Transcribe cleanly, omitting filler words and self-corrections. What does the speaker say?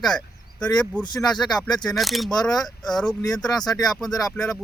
आहे, तर हे बुरशीनाशक आपल्या चण्यातील मर रोग नियंत्रणासाठी आपण जर आपल्याला.